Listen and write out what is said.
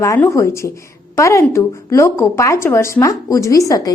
હોય છે, પરંતુ લોકો 5 વર્ષમાં ઉજવી શકે.